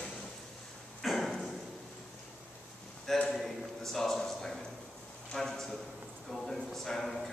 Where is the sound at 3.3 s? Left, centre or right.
Centre.